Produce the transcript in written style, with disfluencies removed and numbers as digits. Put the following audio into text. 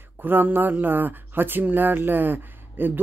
Kur'anlarla, hatimlerle,